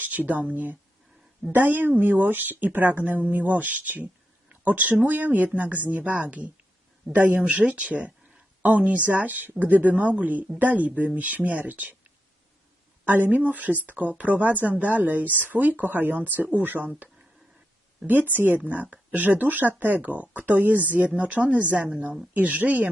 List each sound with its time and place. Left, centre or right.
0.0 s speech: right
18.0 s speech: right